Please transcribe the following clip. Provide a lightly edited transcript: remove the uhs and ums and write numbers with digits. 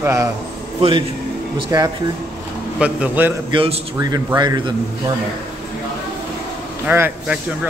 Footage was captured, but the lit up ghosts were even brighter than normal. All right, back to Umbrella.